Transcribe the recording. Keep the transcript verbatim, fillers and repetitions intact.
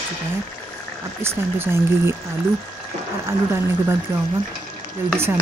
चुका है। अब इस टाइम पे जाएंगे ये आलू, और आलू डालने के बाद क्या होगा, जल्दी से आलू।